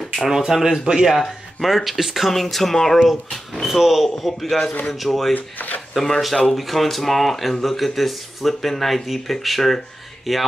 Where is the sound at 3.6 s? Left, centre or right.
Centre.